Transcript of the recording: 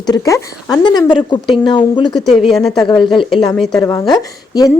கொடுத்துருக்கேன். அந்த நம்பருக்கு கூப்பிட்டிங்கன்னா உங்களுக்கு தேவையான தகவல்கள் எல்லாமே தருவாங்க. எந்த